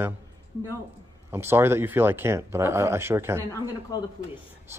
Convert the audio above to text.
Ma'am. No. I'm sorry that you feel I can't, but I sure can. Then I'm going to call the police.